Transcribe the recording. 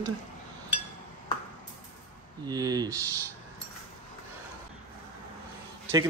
Yeesh. Taking